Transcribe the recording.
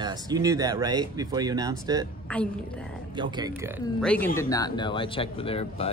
Yes, you knew that, right? Before you announced it? I knew that. Okay, good. Rheagan did not know. I checked with her, but